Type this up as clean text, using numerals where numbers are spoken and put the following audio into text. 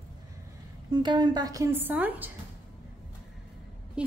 And going back inside, you